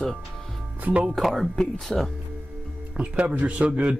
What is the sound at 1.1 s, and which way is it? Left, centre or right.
Speech, centre.